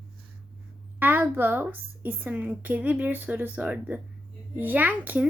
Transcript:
Elbows isimli kedi bir soru sordu. Jenkins.